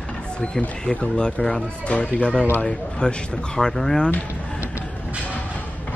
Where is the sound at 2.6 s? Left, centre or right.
Left.